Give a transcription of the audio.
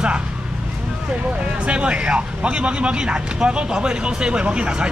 啥？细尾的哦，无紧无紧无紧来，大讲大尾，你讲细尾，无紧来。